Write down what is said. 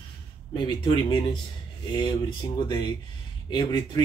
Maybe 30 minutes every single day, every 3.